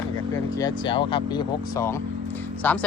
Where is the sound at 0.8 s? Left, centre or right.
Centre.